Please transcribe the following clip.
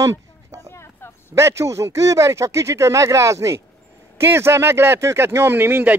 Becsúzunk über, csak kicsit megrázni. Kézzel meg lehet őket nyomni, mindegy.